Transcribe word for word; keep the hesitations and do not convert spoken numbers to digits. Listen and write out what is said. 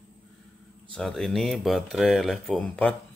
Saat ini baterai LiFePO empat.